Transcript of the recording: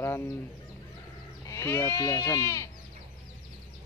12-an.